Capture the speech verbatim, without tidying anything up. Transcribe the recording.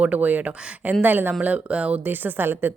പോയി കേട്ടോ. എന്തായാലും നമ്മൾ ഉദ്ദേശിച്ച സ്ഥലത്ത്.